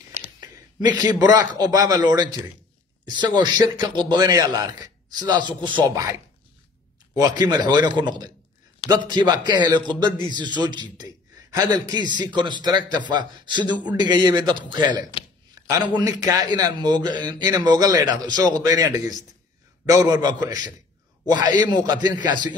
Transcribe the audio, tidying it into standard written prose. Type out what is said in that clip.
Ninkii Barack Obama la odhan jiray, isagoo shir ka khudbadanayaa la arkay, sidaasuu ku soo baxay, waa kii madaxweyne ku noqday. Dadkiibaa ka helay khudbadiisii soo jiitay, hadalkiisii constructive ah siduu u dhigayay bay dadku ka heleen. Anigu ninkaa inaan ina Mooga la idhahdo isagoo khudbaynayaan dhegaystay, dhowr mar baan ku ceshaday. Waxaa ii muuqatay ninkaasi.